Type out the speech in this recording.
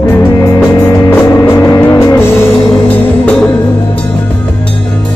(no speech)